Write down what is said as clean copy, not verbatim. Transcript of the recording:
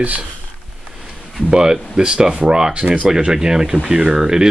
But this stuff rocks. I mean, it's like a gigantic computer. It